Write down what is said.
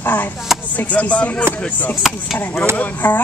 5, 66, 67. All right.